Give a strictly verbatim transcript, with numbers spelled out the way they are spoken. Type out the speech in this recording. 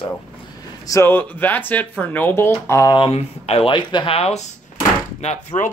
So, so that's it for Noble. Um, I like the house. Not thrilled.